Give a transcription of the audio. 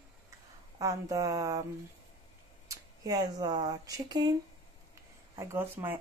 And here's chicken. I got my